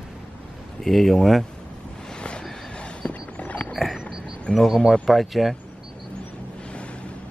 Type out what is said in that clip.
Hier, jongen. En nog een mooi padje.